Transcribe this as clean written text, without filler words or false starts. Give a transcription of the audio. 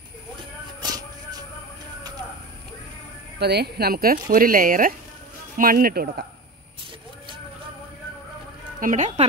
അപ്പോൾ അതേ നമുക്ക് ഒരു ലെയർ മണ്ണിട്ട് കൊടുക്കാം. നമ്മുടെ